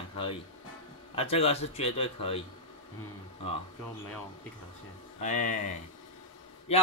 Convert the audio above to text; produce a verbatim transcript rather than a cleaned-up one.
可以，啊，这个是绝对可以，嗯，啊，就没有一条线。哎。要。